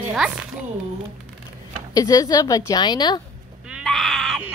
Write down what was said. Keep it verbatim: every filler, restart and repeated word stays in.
School. Is this a vagina?